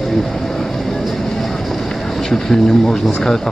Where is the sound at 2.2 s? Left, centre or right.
Centre.